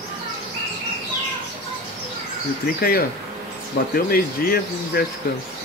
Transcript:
E o Trinca aí, ó. Bateu meio-dia, inverte o campo.